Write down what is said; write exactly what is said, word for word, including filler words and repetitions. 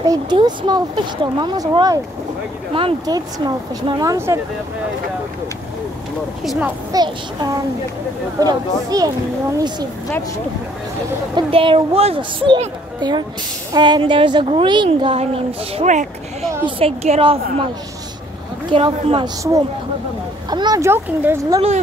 They do smell fish though. Mama's right. Mom did smell fish. My mom said she smelled fish, and we don't see any. We only see vegetables. But there was a swamp there, and there's a green guy named Shrek. He said, "Get off my, get off my swamp." I'm not joking. There's literally.